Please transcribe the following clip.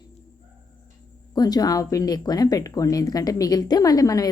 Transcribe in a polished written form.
కొంచెం ఆవపిండి ఎక్కువనే పెట్టుకోండి, ఎందుకంటే మిగిలితే మళ్ళీ మనం.